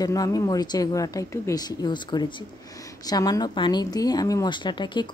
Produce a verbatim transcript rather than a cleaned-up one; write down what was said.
জন্য আমি মরিচের গুঁড়াটা একটু বেশি ইউজ করেছি। সামান্য পানি দিয়ে আমি মশলাটাকে।